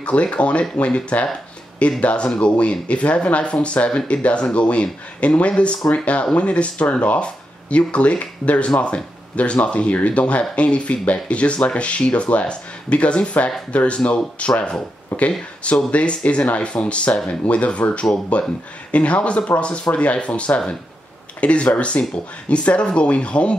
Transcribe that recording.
Click on it, when you tap, it doesn't go in. If you have an iPhone 7, it doesn't go in. And when the screen, when it is turned off, you click, there's nothing. There's nothing here. You don't have any feedback. It's just like a sheet of glass because in fact, there is no travel. Okay, so this is an iPhone 7 with a virtual button. And how is the process for the iPhone 7? It is very simple. Instead of going home